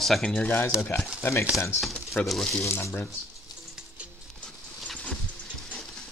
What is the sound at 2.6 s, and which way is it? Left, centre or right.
Speech, left.